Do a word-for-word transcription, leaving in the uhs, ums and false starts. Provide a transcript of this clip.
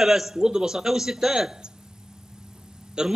بس تغض بصرها والستات.